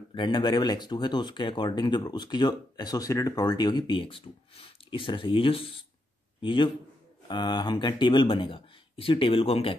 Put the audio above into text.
Random variable x2 है तो उसके अकॉर्डिंग जो उसकी जो एसोसिएटेड प्रोबेबिलिटी होगी px2। इस तरह से ये जो हम कहें टेबल बनेगा, इसी टेबल को हम क्या